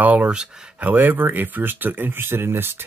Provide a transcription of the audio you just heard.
However, if you're still interested in this